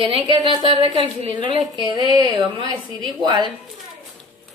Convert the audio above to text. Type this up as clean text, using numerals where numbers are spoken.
Tienen que tratar de que el cilindro les quede, vamos a decir, igual.